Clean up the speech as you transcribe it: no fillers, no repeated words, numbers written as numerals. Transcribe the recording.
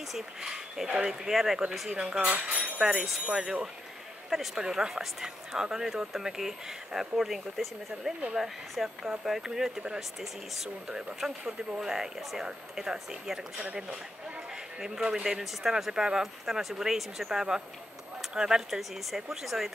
Reisib, et oli ikkagi järjekord ja siin on ka päris palju rahvast. Aga nüüd ootamegi boardingut esimesele lennule, see hakkab 10 minuti pärast ja siis suundume juba Frankfurdi poole ja sealt edasi järgmisele lennule. Nii et ma proovin teid nüüd siis tänase reisimise päeva vältel siis kursis hoida.